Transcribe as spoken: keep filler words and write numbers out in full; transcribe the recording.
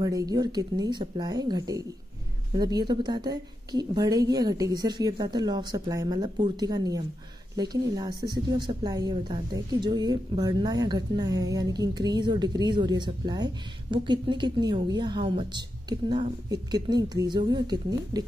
बढ़ेगी और कितनी सप्लाई घटेगी। मतलब ये तो बताता है कि बढ़ेगी या घटेगी, सिर्फ ये बताता है law of supply, मतलब पूर्ति का नियम। लेकिन elasticity of supply ये बताता है कि जो ये बढ़ना या घटना है, यानी कि इंक्रीज और डिक्रीज हो रही है सप्लाई, वो कितनी कितनी होगी या how much, कितना कितनी इंक्रीज होगी और कितनी।